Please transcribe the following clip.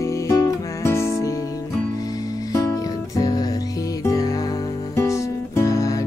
Masing-masing yang terhidang.